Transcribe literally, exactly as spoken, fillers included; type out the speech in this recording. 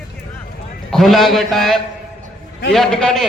खुला गट आहे या ठिकाणी.